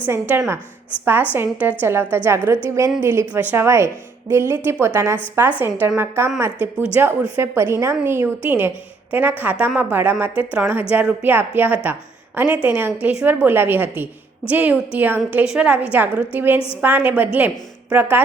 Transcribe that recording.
સેન્ટરમાં spa centre ચલાવતા જાગૃતિબેન દિલીપ વસાવાએ દિલ્હીથી પોતાના સ્પા સેન્ટરમાં કામ માટે પૂજા ઉર્ફે પરી નામની યુવતીને તેના ખાતામાં ભાડા માટે 3000 રૂપિયા આપ્યા હતા અને તેને અંકલેશ્વર બોલાવી હતી. જે યુવતીએ અંકલેશ્વર આવી જાગૃતિબેન સ્પાને બદલે પ્રકાશ.